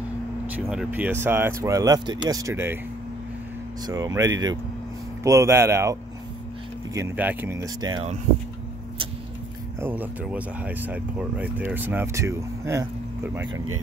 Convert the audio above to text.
200 PSI, that's where I left it yesterday. So I'm ready to blow that out, begin vacuuming this down. Oh, look, there was a high side port right there, so now I have two. Yeah, put a micron gauge.